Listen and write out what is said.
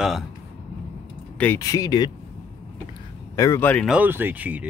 They cheated. Everybody knows they cheated.